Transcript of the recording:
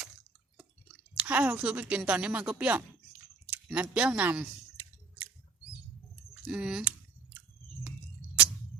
ถ้าเราซื้อไปกินตอนนี้มันก็เปรี้ยว มันเปรี้ยวนำ